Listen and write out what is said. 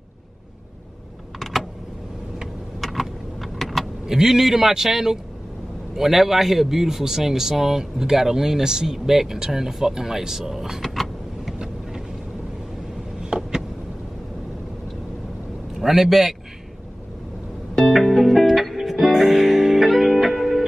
If you're new to my channel, whenever I hear a beautiful sing a song, we gotta lean the seat back and turn the fucking lights off. Run it back.